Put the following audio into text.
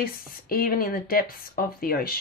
Exists even in the depths of the ocean.